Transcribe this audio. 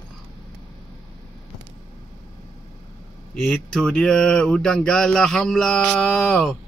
Itu dia udang galah hamlau.